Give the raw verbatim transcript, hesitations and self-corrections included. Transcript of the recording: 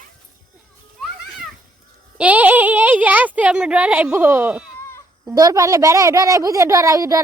এই এই যে আসতে আমরা ডরাইবো, দৌড় পারলে বেড়াই ডরাইবো যে ডরাই।